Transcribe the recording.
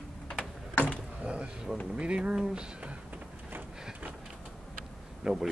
This is one of the meeting rooms. Nobody.